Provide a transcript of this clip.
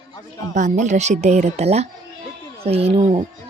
ಹಬ್ಬ ಅಂದಮೇಲೆ ರಶ್ ಇದ್ದೇ ಇರುತ್ತಲ್ಲ, ಸೊ ಏನೂ.